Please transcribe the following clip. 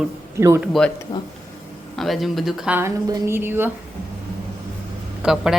લોટ બોત. આ બાજુ બધું ખાવાનું બની રહ્યું, કપડાં.